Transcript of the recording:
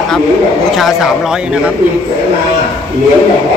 ครับบูชา300นะครับ เหรียญหลวงพ่อ